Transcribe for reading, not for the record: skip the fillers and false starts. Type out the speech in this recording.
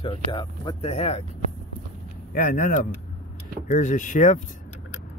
Hooked up. What the heck? Yeah, none of them. Here's a shift.